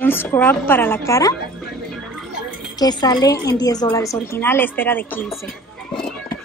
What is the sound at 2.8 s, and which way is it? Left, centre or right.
A woman's voice, centre.